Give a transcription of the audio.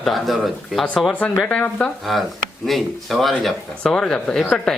દરરોજ. આ સવાર સાંજ બે ટાઈમ આપતા? હા, નહીં, સવારે જ આપતા. સવારે જ આપતા, એક જ ટાઈમ.